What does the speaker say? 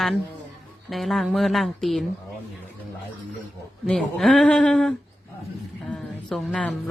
ได้ล้างมือล้างตีน นี่ สรงน้ำ